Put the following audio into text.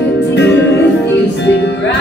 Dear, if you stick around.